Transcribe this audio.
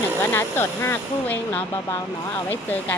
1 ก็นะจด 5 คู่เองเนาะเบาๆเนาะเอาไว้เจอกัน